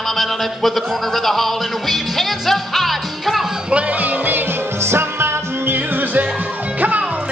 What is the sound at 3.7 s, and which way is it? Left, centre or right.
Music, right.